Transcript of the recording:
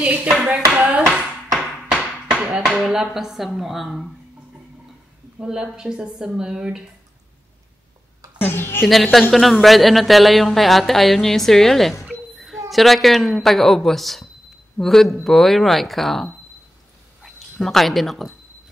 You eat your breakfast? Si ate wala pa sa muang. Wala pa siya sa mood. Pinalitan ko ng bread and Nutella yung kay ate. Ayaw niya yung cereal eh. Si Riker yung taga-ubos. Good boy, Rika. Makain din ako.